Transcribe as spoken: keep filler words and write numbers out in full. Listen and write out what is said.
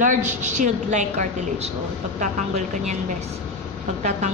Large shield-like cartilage. So, pagtatanggol ka niyan, bes. Pagtatanggol.